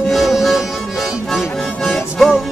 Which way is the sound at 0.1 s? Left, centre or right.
Centre.